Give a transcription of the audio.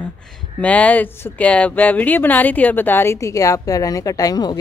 मैं वीडियो बना रही थी और बता रही थी कि आपका रहने का टाइम हो गया।